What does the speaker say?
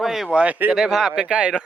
ไม่ไหว จะได้ภาพใกล้ๆหน่อย